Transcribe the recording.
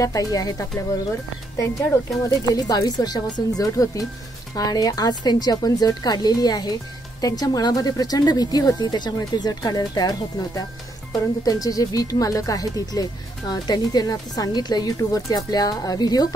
ताई आहेत आपल्याबरोबर. त्यांच्या डोक्यामध्ये गेली 22 वर्षापासून जट होती आणि आज त्यांची आपण जट काढलेली आहे. त्यांच्या मनामध्ये प्रचंड भीती होती, त्याच्यामुळे ते जट काढायला तयार होत नव्हत्या. परंतु त्यांचे जे वीट मालक आहेत इथले, त्यांनी त्यांना सांगितलं, युट्यूबवरती आपल्या व्हिडिओ.